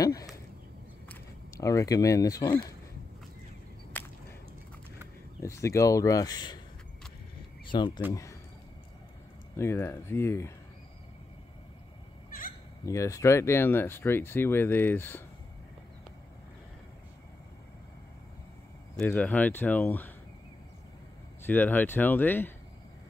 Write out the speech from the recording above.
I recommend this one. It's the Gold Rush something. Look at that view. You go straight down that street, see where there's a hotel. See that hotel there?